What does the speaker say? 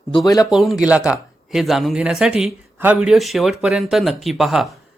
दुबईला पळून गेला का, हे जाणून घेण्यासाठी हा व्हिडिओ शेवटपर्यंत नक्की पहा.